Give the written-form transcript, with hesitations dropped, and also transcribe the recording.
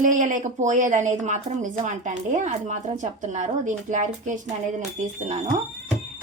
వదిలేయలేకపోయేది అనేది మాత్రం నిజం అంటండి. అది మాత్రం చెప్తున్నారు. దీని క్లారిఫికేషన్ అనేది నేను తీస్తున్నాను.